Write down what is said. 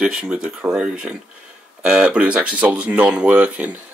With the corrosion, but it was actually sold as non-working.